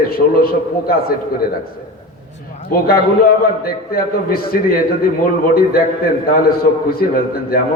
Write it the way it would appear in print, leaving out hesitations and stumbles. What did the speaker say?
1600 পোকা সেট করে রাখছে। পোকাগুলো আবার দেখতে এত বিশ্রী, যদি মূল বডি দেখতেন তাহলে চোখ খুশি ফেলতেন যে এমন।